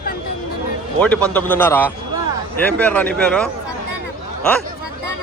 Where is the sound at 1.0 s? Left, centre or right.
Centre.